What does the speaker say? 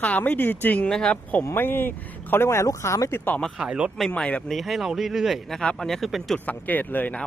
คาไม่ดีจริงนะครับ ผมไม่เขาเรียกว่าไงลูกค้าไม่ติดต่อมาขายรถใหม่ๆ แบบนี้ให้เราเรื่อยๆนะครับ อันนี้คือเป็นจุดสังเกตเลยนะ